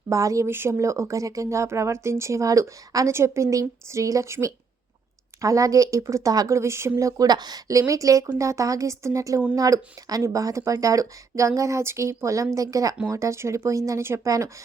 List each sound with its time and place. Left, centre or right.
0.1 s speech: right
0.4 s speech: right
3.1 s speech: right
6.5 s speech: right
7.3 s speech: right
7.7 s speech: right